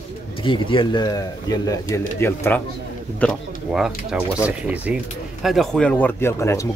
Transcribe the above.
الدقيق ديال الذرة. الذرة. واه حتى هو صحي زين. هذا خويا الورد ديال قلعه.